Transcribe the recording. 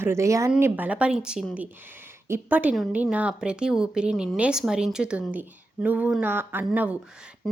హృదయాన్ని బలపరిచింది. ఇప్పటి నుండి నా ప్రతి ఊపిరి నిన్నే స్మరించుతుంది. నువ్వు నా అన్నవు.